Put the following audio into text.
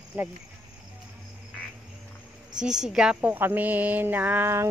Nagsisiga po kami ng